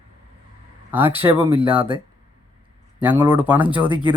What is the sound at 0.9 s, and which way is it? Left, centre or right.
Speech, centre.